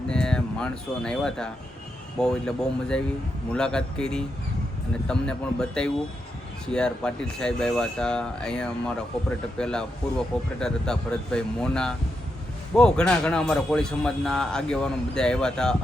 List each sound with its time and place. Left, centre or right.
0.1 s a man's voice: centre